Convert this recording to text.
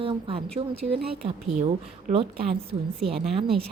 พิ่มความชุ่มชื้นให้กับผิว ลดการสูญเสียน้ำใน